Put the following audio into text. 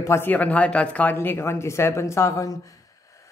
Passieren halt als Kartenlegerin dieselben Sachen.